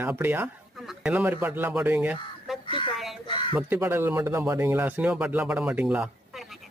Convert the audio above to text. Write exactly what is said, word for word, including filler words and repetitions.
அப்படியா? ஆமா. என்ன மாதிரி பாட்டுலாம் பாடுவீங்க? பக்தி பாடல்கள். பக்தி பாடல்கள் மட்டும் தான் பாடுவீங்களா? சினிமா பாட்டுலாம் பாட மாட்டீங்களா? பாட மாட்டேன்.